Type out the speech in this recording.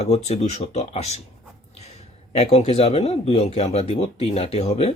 হচ্ছে 280। এক অঙ্কে যাবে না, দুই অঙ্কে আমরা দিব, 3 আটে হবে।